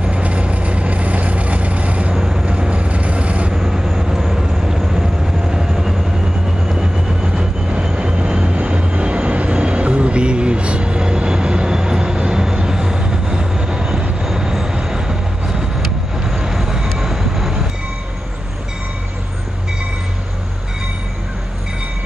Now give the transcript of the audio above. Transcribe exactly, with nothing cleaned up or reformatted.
Boobies.